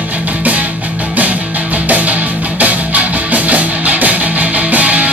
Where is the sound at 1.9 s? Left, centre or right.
Right.